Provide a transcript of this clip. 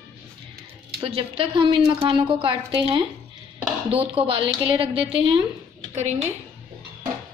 तो जब तक हम इन मखानों को काटते हैं, दूध को उबालने के लिए रख देते हैं। हम करेंगे।